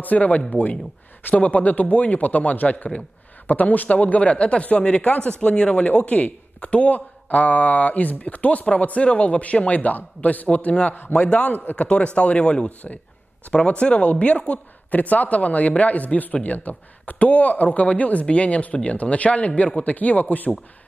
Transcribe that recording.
Спровоцировать бойню, чтобы под эту бойню потом отжать Крым. Потому что вот говорят, это все американцы спланировали, окей, кто спровоцировал вообще Майдан? То есть вот именно Майдан, который стал революцией. Спровоцировал Беркут 30 ноября, избив студентов. Кто руководил избиением студентов? Начальник Беркута Киева Кусюк.